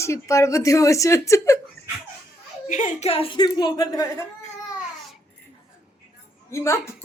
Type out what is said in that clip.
শিব পার্বতী বসে আছে। কালকে মহালয়া। ইমা।